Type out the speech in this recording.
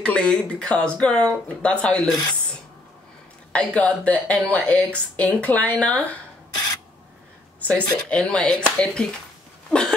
Because girl, that's how it looks. I got the NYX Inkliner. So it's the NYX Epic.